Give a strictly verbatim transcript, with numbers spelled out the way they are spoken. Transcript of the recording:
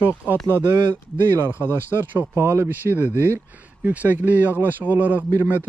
Çok atla deve değil arkadaşlar. Çok pahalı bir şey de değil. Yüksekliği yaklaşık olarak bir metre.